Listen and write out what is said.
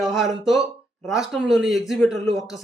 వ్యవహారంతో రాష్ట్రంలోని ఎగ్జిబిటర్లు ఒక్క.